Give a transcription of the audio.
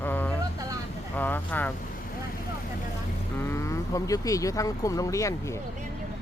อ๋อ รถตลาดก็ได้ อ๋อครับ ตลาดที่บอกกันนั่นล่ะ ผมอยู่พี่อยู่ทั้งคุ้มโรงเรียนพี่ เออแม่นอยู่